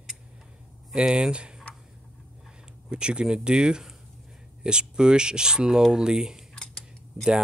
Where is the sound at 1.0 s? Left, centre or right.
Centre.